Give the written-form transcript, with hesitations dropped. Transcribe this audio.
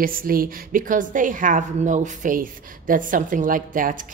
Because they have no faith that something like that.